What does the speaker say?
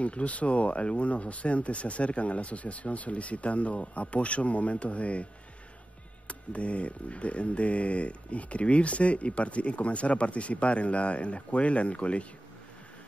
Incluso algunos docentes se acercan a la asociación solicitando apoyo en momentos de inscribirse y comenzar a participar en la escuela, en el colegio.